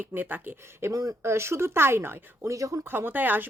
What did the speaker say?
নেতাকে। এবং শুধু তাই নয়, উনি যখন ক্ষমতায় আসবেন।